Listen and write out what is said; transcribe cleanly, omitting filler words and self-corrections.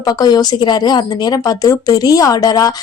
பக்கம் யோசிக்கிறாரு. அந்த நேரம் பார்த்து பெரிய ஆர்டரா